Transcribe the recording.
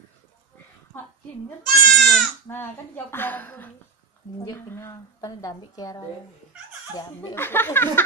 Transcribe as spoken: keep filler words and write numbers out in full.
Mak ngerti dulu. Nah, kan dijawab Kiara dulu. Dia punya, kan udah ambil Kiara. Dia ambil aku.